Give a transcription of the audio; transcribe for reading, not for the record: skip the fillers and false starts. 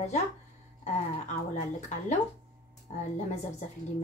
ደረጃ አወላልቃለሁ ለመዘፍዘፍ።